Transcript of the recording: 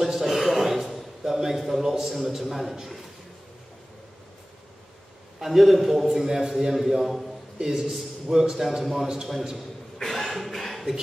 Solid state drive that makes that a lot simpler to manage. And the other important thing there for the MVR is it works down to minus 20. The